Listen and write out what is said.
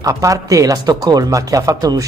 A parte la Stoccolma che ha fatto